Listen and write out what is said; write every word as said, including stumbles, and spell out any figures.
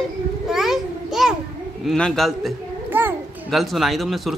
Nine, ten. ना गलत गलत। गलत सुनाई तुमने सुर।